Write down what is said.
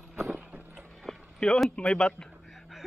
Yun, may bat.